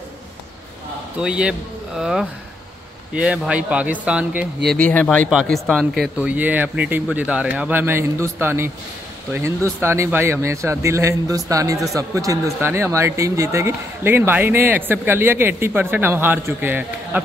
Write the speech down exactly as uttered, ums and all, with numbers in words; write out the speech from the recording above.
तो ये आ, ये भाई पाकिस्तान के, ये भी हैं भाई पाकिस्तान के, तो ये अपनी टीम को जिता रहे हैं। अब है मैं हिंदुस्तानी, तो हिंदुस्तानी भाई हमेशा दिल है हिंदुस्तानी, तो सब कुछ हिंदुस्तानी, हमारी टीम जीतेगी। लेकिन भाई ने एक्सेप्ट कर लिया कि अस्सी परसेंट हम हार चुके हैं। अब।